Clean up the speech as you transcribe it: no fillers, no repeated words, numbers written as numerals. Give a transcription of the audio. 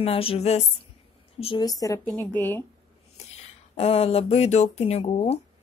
Žuvis. Žuvis yra pinigai. Labai daug pinigų.